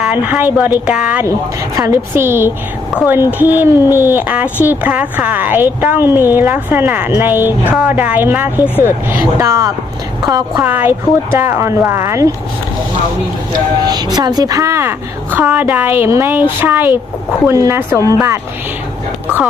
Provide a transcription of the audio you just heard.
ารให้บริการ 34 คนที่มีอาชีพค้าขายต้องมีลักษณะในข้อใดมากที่สุด ตอบ คอควายพูดจาอ่อนหวาน 35 ข้อใดไม่ใช่คุณสมบัติ ข